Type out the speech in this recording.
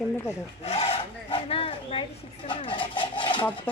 কেমনে পারো? না, বাইরে শিখছে না।